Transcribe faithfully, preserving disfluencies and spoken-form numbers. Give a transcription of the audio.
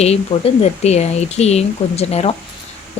போட்டு இந்த இட்லியையும் கொஞ்சம் நேரம்.